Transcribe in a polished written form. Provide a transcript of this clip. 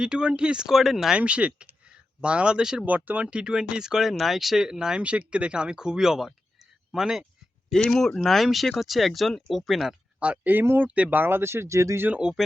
টি-20 স্কোয়াডে নাইম শেখ, বাংলাদেশের বর্তমান টি-20 স্কোয়াডে নাইম শেখকে দেখে আমি খুবই অবাক। মানে এই নাইম শেখ হচ্ছে একজন ওপেনার, আর এই মুহূর্তে বাংলাদেশের যে দুইজন ওপেনার।